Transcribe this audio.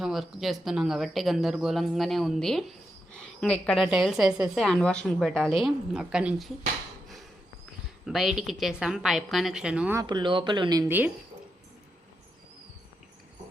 Work చేస్తున్నాం కాబట్టి గందరగోళంగానే ఉంది. ఇంకా ఇక్కడ టైల్స్ వేసేసి హ్యాండ్ వాషింగ్ పెట్టాలి. అక్కడి నుంచి బయటికి ఇచ్చేసాం పైప్ కనెక్షను. అప్పుడు లోపల ఉన్నింది.